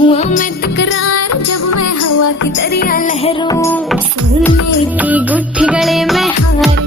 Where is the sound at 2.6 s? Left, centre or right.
Left.